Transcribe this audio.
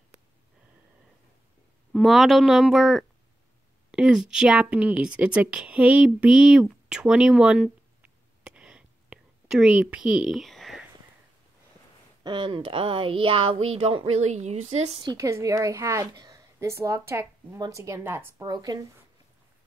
Model number is Japanese. It's a KB213P. And yeah, we don't really use this because we already had this Logitech. Once again, that's broken.